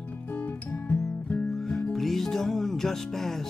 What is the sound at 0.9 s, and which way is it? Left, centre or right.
Music, centre.